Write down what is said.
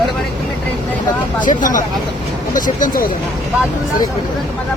बरोबर आहे, तुम्ही ट्रेन शेफ थांबा आता, थांबा, शेफ त्यांचा होता. बाजूला समुद्र तुम्हाला.